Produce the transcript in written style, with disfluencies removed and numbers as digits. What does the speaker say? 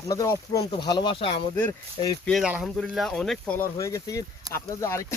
আপনাদের অফুরন্ত ভালোবাসা, আমাদের এই পেজ আলহামদুলিল্লাহ অনেক ফলোয়ার হয়ে গেছে। আপনাদের আরেকটু।